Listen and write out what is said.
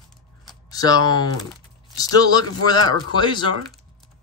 So, still looking for that Rayquaza.